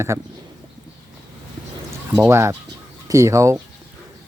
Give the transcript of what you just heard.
นะครับ บอกว่า พี่เขา